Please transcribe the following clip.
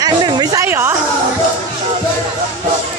อันหนึ่งไม่ใช่เหรอ?